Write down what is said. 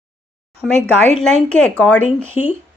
हमें गाइडलाइन के अकॉर्डिंग ही।